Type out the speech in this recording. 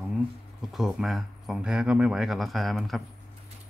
ของถูกๆมาของแท้ก็ไม่ไหวกับราคามันครับ